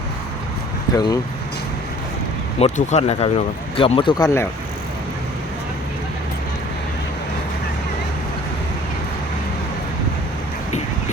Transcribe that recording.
ถึง หมดทุกขั้นแล้วครับพี่น้องครับเกือบหมดทุกขั้นแล้ว